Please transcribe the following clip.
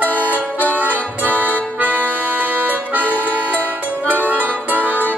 (no speech)